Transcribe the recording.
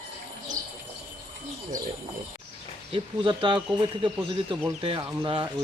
এই পূজাটা কবে থেকে প্রচলিত বলতে আমরা।